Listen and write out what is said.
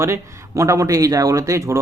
পারে। মোটামুটি এই জায়গাগুলোতে ঝোড়ো।